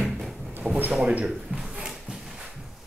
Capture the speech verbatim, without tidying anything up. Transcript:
Lo possiamo leggere qui.